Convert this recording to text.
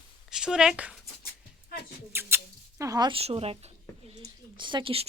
Szczurek. Chodź tu bliżej. No chodź, szczurek. To jest taki szczurek.